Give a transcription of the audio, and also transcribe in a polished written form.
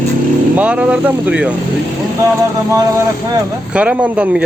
Mağaralarda mı duruyor? Bunu dağlarda mağaralara koyarlar. Karaman'dan mı?